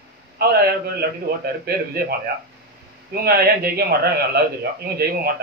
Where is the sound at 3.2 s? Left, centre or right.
Right.